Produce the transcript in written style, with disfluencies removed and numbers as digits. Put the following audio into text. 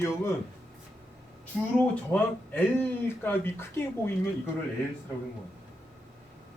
기억은 주로 저항 L 값이 크게 보이면 이거를 LS라고 한 것 같아요.